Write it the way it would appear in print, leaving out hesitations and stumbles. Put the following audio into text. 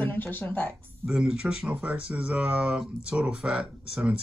The nutrition facts. The nutritional facts is total fat 17.